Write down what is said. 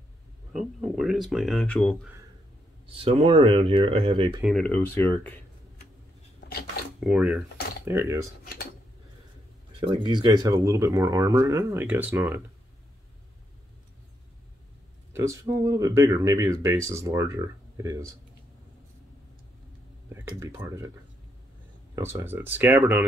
I don't know, where is my actual... Somewhere around here, I have a painted Ossiarch warrior. There he is. I feel like these guys have a little bit more armor. No, I guess not. It does feel a little bit bigger. Maybe his base is larger. It is. That could be part of it. He also has that scabbard on